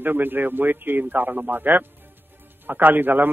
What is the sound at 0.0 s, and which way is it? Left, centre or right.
A man's voice, right.